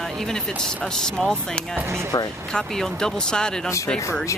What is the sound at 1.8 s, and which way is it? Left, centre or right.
Speech, right.